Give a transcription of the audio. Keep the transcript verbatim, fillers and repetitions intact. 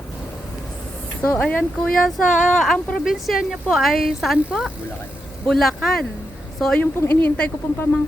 So ayan kuya, sa ang probinsya niyo po ay saan po? Bulacan. Bulacan. So ayun pong inihintay ko pong pamangkin.